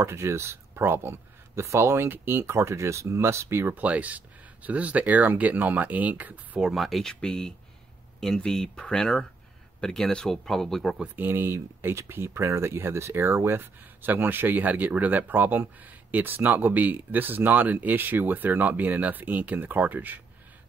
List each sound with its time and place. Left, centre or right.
0.0 s speech: right
6.6 s speech: centre
11.1 s speech: right